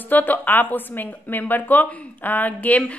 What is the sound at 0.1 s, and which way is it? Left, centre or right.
Speech, left.